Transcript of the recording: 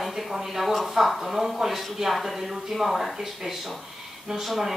Con il lavoro fatto, non con le studiate dell'ultima ora che spesso non sono nemmeno.